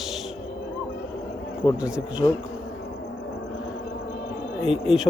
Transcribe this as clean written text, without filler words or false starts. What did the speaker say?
করতেছে কৃষক। এই।